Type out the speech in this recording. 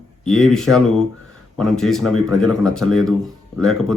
ఏ విషయాలు మనం చేసినవి ప్రజలకు నచ్చలేదు, లేకపోతే.